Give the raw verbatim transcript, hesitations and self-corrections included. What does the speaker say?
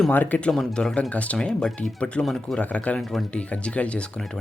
మార్కెట్లో మనకు దొరకడం కష్టమే, బట్ ఇప్పట్లో మనకు రకరకాలైనటువంటి కజ్జికాయలు చేసుకునేటువంటి.